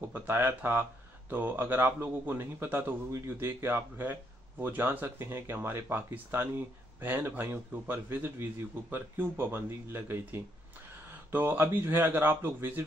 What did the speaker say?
बताया था। तो अगर आप लोगों को नहीं पता तो वो वीडियो देख के आप जो है वो जान सकते हैं कि हमारे पाकिस्तानी बहन भाइयों के ऊपर विज़िट वीज़े के ऊपर क्यों पाबंदी लग गई थी। तो अभी जो है अगर आप लोग विज़िट